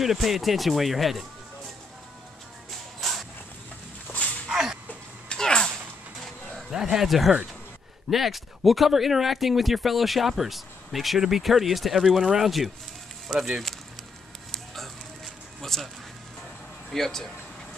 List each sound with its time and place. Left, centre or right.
0.0 s speech: centre
3.0 s a sound: centre
4.1 s dog: left
4.5 s dog: centre
5.3 s a sound: centre
6.7 s speech: centre
15.6 s speech: centre
16.9 s speech: centre